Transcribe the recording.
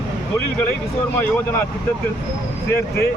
தொழில்களை விஸ்வகர்மா யோஜனா திட்டத்தில் சேர்த்து.